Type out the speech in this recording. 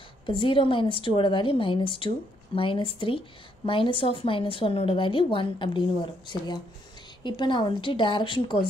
இப்போ 0 minus 2ஓட value -2, -3, minus of minus 1ஓட value 1 அப்படின்னு வரும், சரியா? இப்போ நான் வந்துட்டு டைரக்ஷன்.